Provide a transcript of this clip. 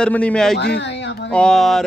Germany में आएगी। और।